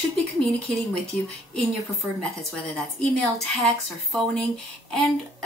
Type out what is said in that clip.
Should be communicating with you in your preferred methods, whether that's email, text, or phoning, and